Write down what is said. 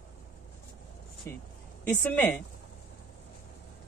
इसमें।